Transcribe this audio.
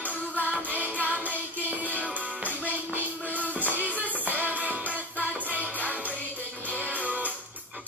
Move I make in you. You make me move, Jesus. Every breath I take, I breathe in you.